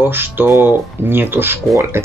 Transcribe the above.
что нету школ.